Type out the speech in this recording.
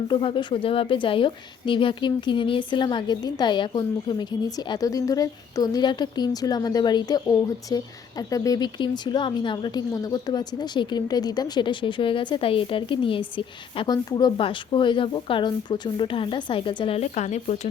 উল্টোভাবে সোজাভাবে যাই হোক, Nivea cream কিনে নিয়ে এসেছিলাম আগের দিন, তাই এখন মুখে মেখে নিচ্ছি। এতদিন ধরে তন্নির একটা ক্রিম ছিল আমাদের বাড়িতে, ও হচ্ছে একটা বেবি ক্রিম ছিল, আমি নামটা ঠিক মনে করতে পারছি না, সেই ক্রিমটাই দিতাম, সেটা শেষ হয়ে গেছে, তাই এটা আর কি নিয়ে এসেছি। এখন পুরো বাষ্প হয়ে যাব, কারণ প্রচণ্ড ঠান্ডা, সাইকেল চালালে কানে প্রচণ্ড।